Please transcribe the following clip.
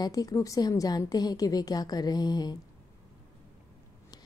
नैतिक रूप से हम जानते हैं कि वे क्या कर रहे हैं।